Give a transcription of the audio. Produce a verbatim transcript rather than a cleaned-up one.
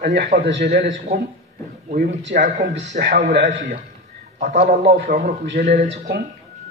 أن يحفظ جلالتكم ويمتعكم بالصحة والعافية. أطال الله في عمركم جلالتكم.